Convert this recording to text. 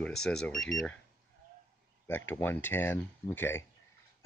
What it says over here. Back to 110. Okay.